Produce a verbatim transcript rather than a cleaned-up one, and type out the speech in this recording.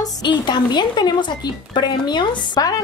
Y también tenemos aquí premios para